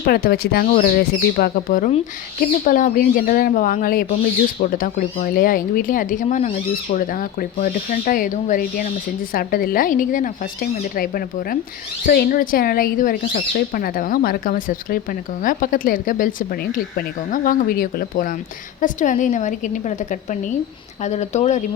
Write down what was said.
பழத்தை வச்சு தாங்க ஒரு ரெசிபி பார்க்க போகிறோம். கிர்னி பழம் அப்படின்னு ஜென்ரலாக நம்ம வாங்கினாலே எப்போவுமே ஜூஸ் போட்டு தான் குடிப்போம் இல்லையா? எங்கள் வீட்லேயும் அதிகமாக நாங்கள் ஜூஸ் போட்டு தாங்க குடிப்போம். டிஃப்ரெண்ட்டாக எதுவும் வெரைட்டியாக நம்ம செஞ்சு சாப்பிட்டதில்லை. இன்றைக்கி தான் நான் ஃபஸ்ட் டைம் வந்து ட்ரை பண்ண போகிறேன். ஸோ என்னோடய சேனலை இது வரைக்கும் சப்ஸ்கிரைப் பண்ணாதவங்க மறக்காமல் சப்ஸ்கிரைப் பண்ணிக்கோங்க. பக்கத்தில் இருக்க பெல் சிம்பனையும் கிளிக் பண்ணிக்கோங்க. வாங்க வீடியோக்குள்ளே போகலாம். ஃபஸ்ட்டு வந்து இந்த மாதிரி கிர்னி பழத்தை கட் பண்ணி அதோட தோலை ரிமூவ்